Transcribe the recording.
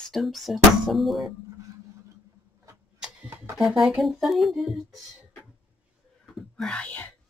Stamp set somewhere. If I can find it. Where are you?